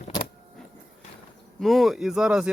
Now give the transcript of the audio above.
Ну і зараз я.